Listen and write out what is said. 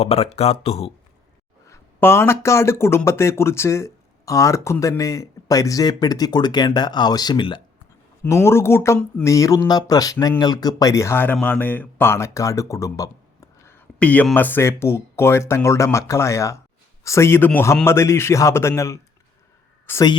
വബറകാതുഹു. പാണക്കാട് കുടുംബത്തെക്കുറിച്ച് ആർക്കും തന്നെ പരിചയപ്പെടുത്തി കൊടുക്കേണ്ട ആവശ്യമില്ല. നൂറുകൂട്ടം നീറുന്ന പ്രശ്നങ്ങൾക്ക് പരിഹാരമാണ് പാണക്കാട് കുടുംബം. PMSA പൂക്കോയത്തങ്ങളുടെ മക്കളായ സയ്യിദ് മുഹമ്മദ് അലി ശിഹാബ് തങ്ങൾ, സയ്യിദ്.